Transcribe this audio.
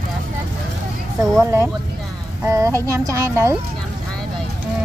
ស្រួលទេអឺហើយញ៉ាំឆ្អែតនៅ? ញ៉ាំឆ្អែតហើយ។